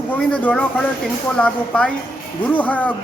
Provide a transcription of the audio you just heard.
ગોવિંદ દોનો ખડો કિનકો લાગુ પાઈ, ગુરુ.